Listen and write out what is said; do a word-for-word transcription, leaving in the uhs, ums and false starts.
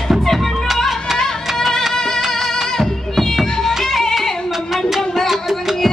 Memandang.